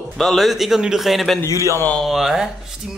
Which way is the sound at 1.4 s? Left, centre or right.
Left.